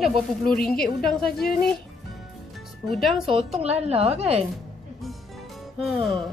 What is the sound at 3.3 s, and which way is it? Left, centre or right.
A woman's voice, right.